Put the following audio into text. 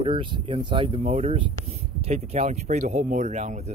Motors, inside the motors, take the cowling, spray the whole motor down with this.